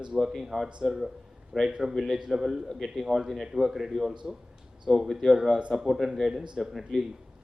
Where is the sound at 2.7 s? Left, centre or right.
Centre.